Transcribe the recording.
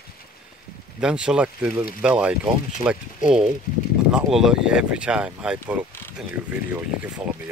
Then select the little bell icon, select all, and that will alert you every time I put up a new video. You can follow me.